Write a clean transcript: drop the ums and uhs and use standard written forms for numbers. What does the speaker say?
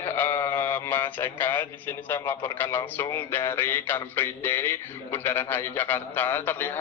Mas Eka, di sini saya melaporkan langsung dari Car Free Day Bundaran HI Jakarta. Terlihat